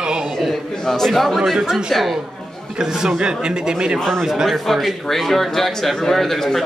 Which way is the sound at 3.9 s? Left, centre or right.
Centre.